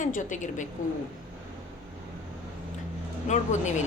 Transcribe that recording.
ಜೊತೆಗಿರಬೇಕು. ನೋಡ್ಬೋದು ನೀವು.